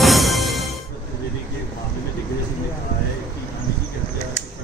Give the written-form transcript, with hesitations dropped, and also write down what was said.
त्रिवेदी के मामले में दिग्विजय सिंह ने कहा है कि गांधी जी की हत्या।